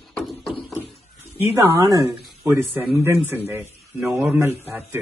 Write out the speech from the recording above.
ഇതാണ് ഒരു സെന്റൻസിന്റെ normal pattern.